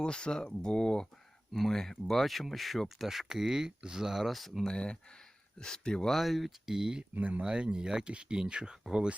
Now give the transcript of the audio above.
Бо ми бачимо, що пташки зараз не співають і немає ніяких інших голосів.